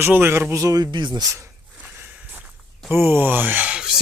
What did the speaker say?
Тяжелый гарбузовий бізнес. Ой.